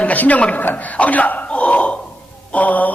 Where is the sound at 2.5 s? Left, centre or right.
Left.